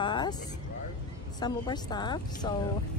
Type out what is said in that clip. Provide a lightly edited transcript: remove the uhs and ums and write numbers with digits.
Us, some of our staff. So